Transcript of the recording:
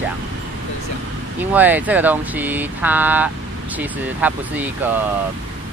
分享。因为这个东西它其实它不是一个。